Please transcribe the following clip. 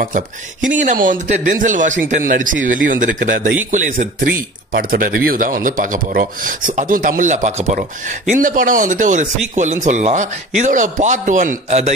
Club. இன்னைக்கு நம்ம வந்துட்டு டென்சல் வாஷிங்டன் நடிச்சு வெளியே வந்திருக்கிற த ஈக்குவலைசர் 3 படத்தோட ரிவ்யூ தான் வந்து பார்க்க போறோம். அதுவும் தமிழ்ல பார்க்க போறோம். இந்த படம் வந்துட்டு ஒரு சீக்வல்னு சொல்லலாம். இதோட பார்ட் 1 த